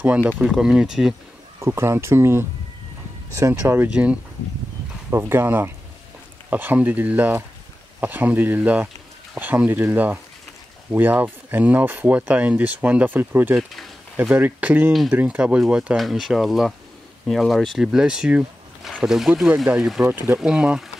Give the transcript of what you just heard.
Wonderful community, Kukurantumi, Central Region of Ghana. Alhamdulillah, Alhamdulillah, Alhamdulillah. We have enough water in this wonderful project, a very clean drinkable water, inshallah. May Allah richly bless you for the good work that you brought to the Ummah.